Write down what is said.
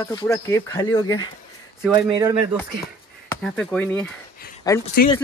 तो पूरा केव खाली हो गया है सिवाय मेरे और मेरे दोस्त के, यहाँ पे कोई नहीं है। And seriously.